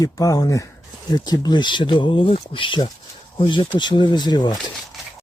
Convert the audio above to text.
Пагони, які ближче до голови куща, ось вже почали визрівати.